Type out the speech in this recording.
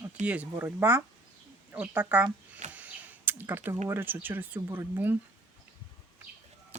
От є боротьба, от така. Карти говорять, що через цю боротьбу.